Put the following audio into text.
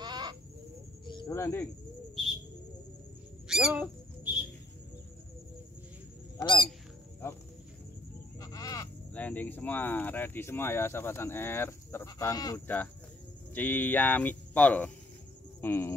Yo landing. Yo. Alam. Hop. Landing semua, ready semua ya sahabat Sun Air. Terbang udah ciamik pol.